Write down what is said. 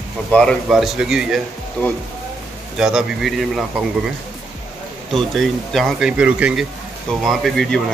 और बाहर अभी बारिश लगी हुई है तो ज़्यादा भी वीडियो नहीं बना पाऊँगा मैं, तो जहाँ कहीं पे रुकेंगे तो वहाँ पे वीडियो बना।